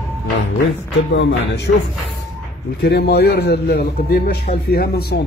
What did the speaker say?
ها وين تبعوا معنا. شوف ال crémaillère القديمة شحال فيها من.